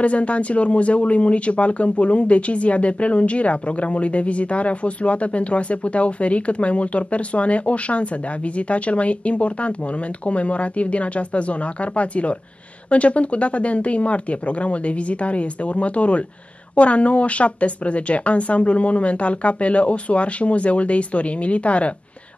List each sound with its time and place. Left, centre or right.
0.0 s speech: left